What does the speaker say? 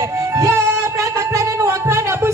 Yɛ mmerɛ kakra ne no wɔkra na.